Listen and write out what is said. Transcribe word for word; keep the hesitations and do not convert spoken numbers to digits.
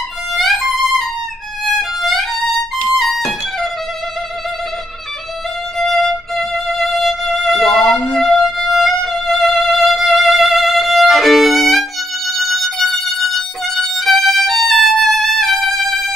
Long.